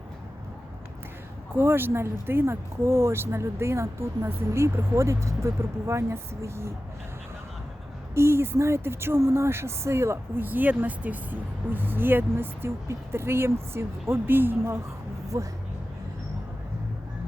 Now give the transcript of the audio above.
Кожна людина тут на землі проходить випробування свої. І знаєте, в чому наша сила? У єдності всіх, у єдності, у підтримці, в обіймах, в